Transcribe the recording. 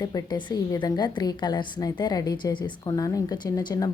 పెట్టేసి ఈ విధంగా 3 కలర్స్ని అయితే రెడీ చేసేసుకున్నాను. ఇంకా చిన్న చిన్న.